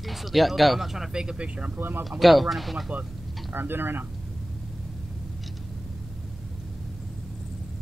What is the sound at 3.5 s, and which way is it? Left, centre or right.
Speech, right.